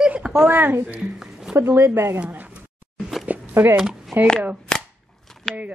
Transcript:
Hold on. Put the lid back on it. Okay, here you go. There you go.